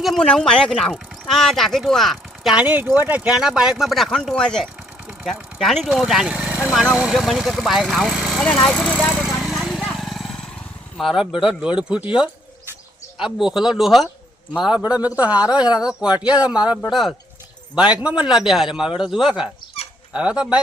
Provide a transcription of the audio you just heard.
કે હું નાવું બાયક નાવું. આ ટાકી તું આ જાણી જુઓ તો છેના બાઇકમાં બધા ખંડતું હોય છે. જાણી જોઉં જાણી અને માનો હું જો બની કે બાઇક નાવું અને નાખી જા તો જાણી નાની જા. મારો બેટો 1.5 ફૂટ્યો આ બોખલો ડોહો. મારા બેટો મેં તો હારો છે, આ તો કોટિયા છે. મારા બેટો બાઇકમાં મને ના બેહારે. મારા બેટો જુआ કા હવે તો બાઇક.